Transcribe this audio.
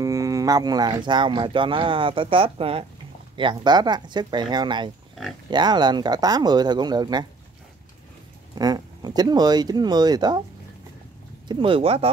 Mong là sao mà cho nó tới Tết đó, gần Tết á, sức bầy heo này giá lên cỡ 80 thôi cũng được nè. 90 thì tốt, 90 quá tốt.